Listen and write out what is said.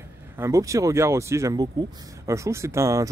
Un beau petit regard aussi, j'aime beaucoup. Je trouve que c'est un